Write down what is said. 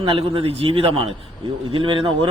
നൽകുന്നത് ജീവിതമാണ്. ഇതിൽ വരുന്ന ഓരോ